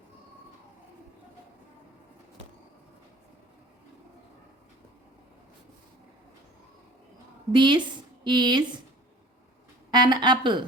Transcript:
This is an apple.